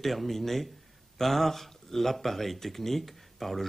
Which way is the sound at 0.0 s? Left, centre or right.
Centre.